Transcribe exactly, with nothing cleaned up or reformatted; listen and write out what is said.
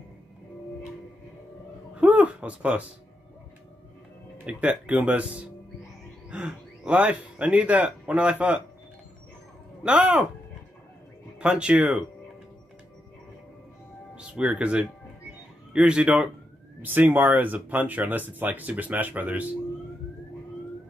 Whew, that was close. Take that, Goombas. Life! I need that! One life up. No! Punch you! It's weird because I usually don't see Mario as a puncher unless it's like Super Smash Brothers.